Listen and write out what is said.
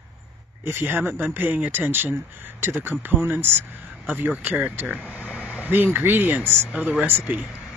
If you haven't been paying attention to the components of your character, the ingredients of the recipe.